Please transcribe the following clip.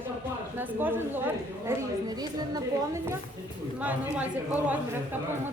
У нас кожен лот різний, різне наповнення. Маю на увазі по розмірах та по